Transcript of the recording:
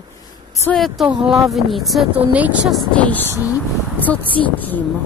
Co je to hlavní, co je to nejčastější, co cítím?